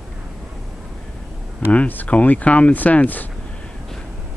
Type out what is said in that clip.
It's only common sense.